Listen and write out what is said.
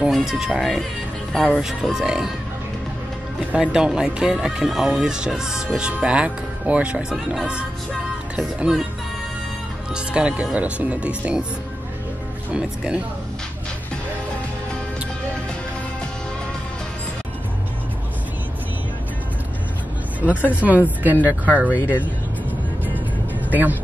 Going to try La Roche-Posay. If I don't like it, I can always just switch back or try something else, because I'm just got to get rid of some of these things on my skin. Looks like someone's getting their car raided. Damn.